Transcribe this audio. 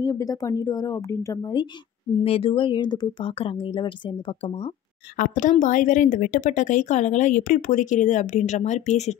இப்படி தான் பண்ணிடுவாரோ அப்படின்ற மாதிரி மெதுவாக எழுந்து போய் பார்க்குறாங்க இளவரசி அந்த பக்கமாக. அப்போ தான் பாய் வேறு இந்த வெட்டப்பட்ட கை கால்களை எப்படி பொறிக்கிறது அப்படின்ற மாதிரி பேசிட்டு.